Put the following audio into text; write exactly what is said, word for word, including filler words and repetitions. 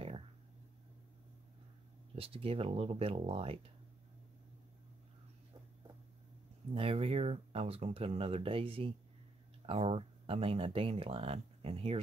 There. Just to give it a little bit of light. Now over here, I was gonna put another daisy, or I mean a dandelion, and here's